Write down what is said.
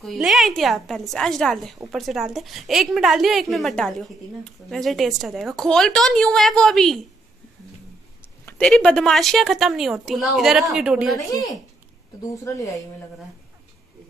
ले आई थी आप पहले से, आज डाल दे, ऊपर से डाल दे, एक में डाल दियो एक में मत डालियो, वैसे टेस्ट आ जाएगा। खोल तो न्यू है वो अभी, तेरी बदमाशियां खत्म नहीं होती। इधर अपनी डोडी रखी है तो दूसरा ले आई मैं लग रहा है।